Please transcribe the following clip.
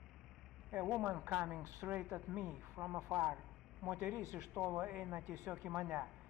A woman coming straight at me from afar. Moteris iš tolo eina tiesiog į mane.